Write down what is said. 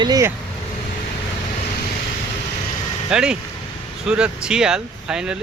લઈએ. રેડી, સુરત છીએ હાલ ફાઇનલી.